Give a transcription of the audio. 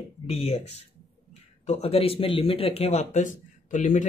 dx। तो अगर इसमें लिमिट रखें वापस, तो लिमिट।